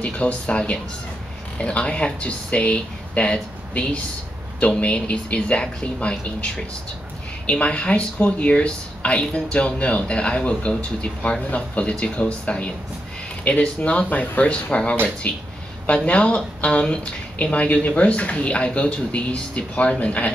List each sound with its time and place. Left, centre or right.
0.0 s speech: left